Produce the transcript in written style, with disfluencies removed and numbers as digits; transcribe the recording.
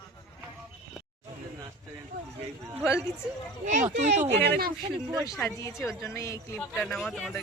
বল কিছু। তুই তো এখানে খুব সুন্দর সাজিয়েছে, ওর জন্যই এই ক্লিপটা নেওয়া তোমাদের।